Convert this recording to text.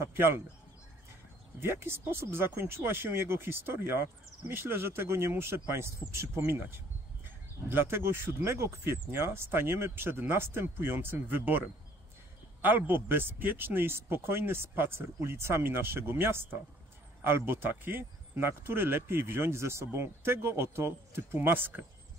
Tapialny. W jaki sposób zakończyła się jego historia, myślę, że tego nie muszę Państwu przypominać. Dlatego 7 kwietnia staniemy przed następującym wyborem. Albo bezpieczny i spokojny spacer ulicami naszego miasta, albo taki, na który lepiej wziąć ze sobą tego oto typu maskę.